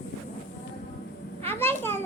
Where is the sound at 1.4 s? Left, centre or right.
Centre.